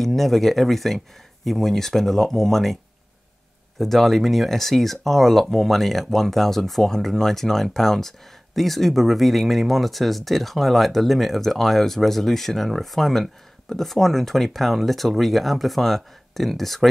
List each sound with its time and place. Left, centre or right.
0.0 s speech: centre